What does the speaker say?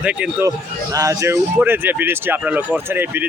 কিন্তু যে উপরে যে ব্রিজটি আপনারা লক্ষ্য করছেন, এই ব্রিজ।